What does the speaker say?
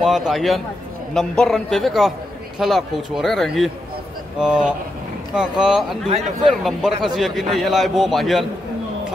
Tah hian number an pe vek a, thlalak pho chhuah reng reng hi kha kha an duh ber number kha ziakin hei helai bawmah hian.